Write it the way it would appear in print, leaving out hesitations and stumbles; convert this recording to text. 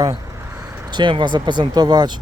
Chciałem Wam zaprezentować.